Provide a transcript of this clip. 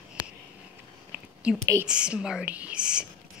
You ate Smarties.